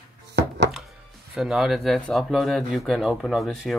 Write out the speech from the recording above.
So now that that's uploaded, you can open up the